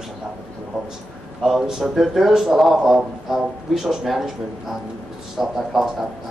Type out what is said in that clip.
On that particular host. So there's a lot of resource management and stuff that cause that.